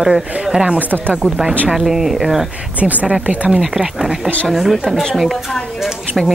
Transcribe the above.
Rám osztotta a Goodbye Charlie címszerepét, aminek rettenetesen örültem, és még